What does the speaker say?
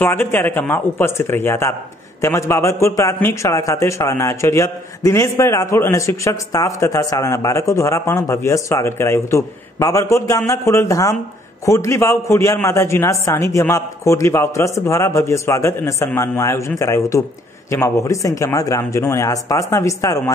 સ્વાગત કાર્યક્રમમાં ઉપસ્થિત રહ્યા હતા. તેમજ બાબરકોટ પ્રાથમિક શાળા ખાતે શાળાના આચાર્ય દિનેશભાઈ રાઠોડ અને શિક્ષક સ્ટાફ તથા શાળાના બાળકો દ્વારા પણ ભવ્ય સ્વાગત કરાયું હતું. બાબરકોટ ગામના ખોડલધામ ખોડલી વાવ ખોડિયાર માતાજીના સાનિધ્યમાં ખોડલી વાવ ટ્રસ્ટ દ્વારા ભવ્ય સ્વાગત અને સન્માનનું આયોજન કરાયું હતું, જેમાં બહોળી સંખ્યામાં ગ્રામજનો અને આસપાસના વિસ્તારોમાં.